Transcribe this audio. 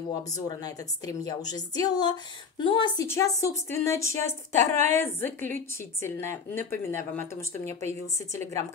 Обзора на этот стрим я уже сделала. Ну а сейчас, собственно, часть вторая, заключительная. Напоминаю вам о том, что у меня появился телеграм.